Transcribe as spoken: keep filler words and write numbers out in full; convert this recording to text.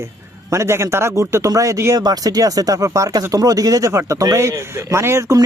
মানে দেখেন তারা ঘুরতে, তোমরা এদিকে ভার্সিটি আছে, তারপর পার্ক আছে, তোমরা ওদিকে যেতে পারতা। তোমরা এই মানে এরকম।